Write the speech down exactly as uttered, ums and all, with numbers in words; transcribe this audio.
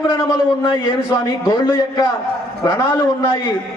వ్రణములు ఉన్నాయి. ఏమి స్వామి? గోళ్ళు యొక్క వ్రణాలు ఉన్నాయి.